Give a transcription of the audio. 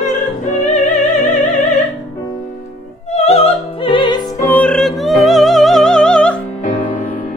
Te, non te scordar.